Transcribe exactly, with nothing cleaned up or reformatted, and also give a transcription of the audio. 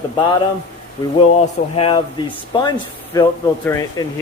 The bottom. We will also have the sponge fil- filter in here.